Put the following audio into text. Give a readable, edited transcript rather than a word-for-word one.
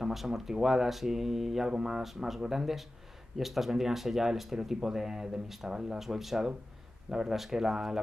Más amortiguadas y algo más grandes. Y estas vendrían a ser ya el estereotipo de Mista, ¿vale? Las Wave Shadow. La verdad es que la